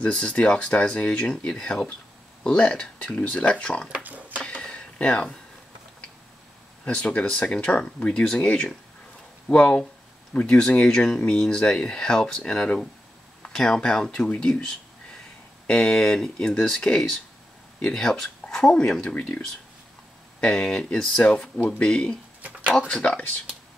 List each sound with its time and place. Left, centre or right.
0.0 s speech: centre
3.2 s speech: left
4.0 s a sound: right
4.6 s a sound: left
6.8 s speech: left
20.3 s speech: centre
21.5 s speech: left